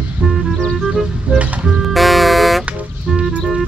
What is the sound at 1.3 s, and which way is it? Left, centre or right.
Music, right.